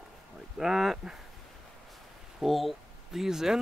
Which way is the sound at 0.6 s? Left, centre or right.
Centre.